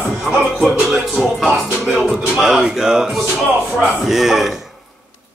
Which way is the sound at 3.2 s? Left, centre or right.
Centre.